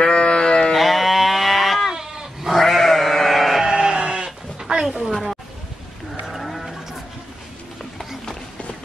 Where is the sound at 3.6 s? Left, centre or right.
Centre.